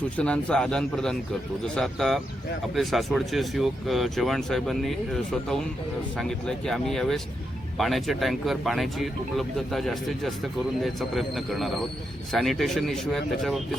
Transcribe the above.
सूचनांचं आदानप्रदान करतो. जसं आता आपले सासवडचे सीओ चव्हाण साहेबांनी स्वतःहून सांगितलं की आम्ही यावेळेस पाण्याचे टँकर, पाण्याची उपलब्धता जास्तीत जास्त करून द्यायचा प्रयत्न करणार आहोत. सॅनिटेशन इश्यू आहे, त्याच्या बाबतीत.